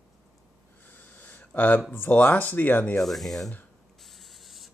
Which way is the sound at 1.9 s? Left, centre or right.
Left.